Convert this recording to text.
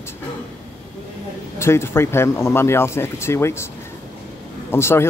2 to 3 p.m. on the Monday afternoon every 2 weeks. On the Surrey.